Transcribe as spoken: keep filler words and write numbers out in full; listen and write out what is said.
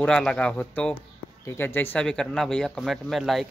बुरा लगा हो तो ठीक है, जैसा भी करना भैया कमेंट में लाइक।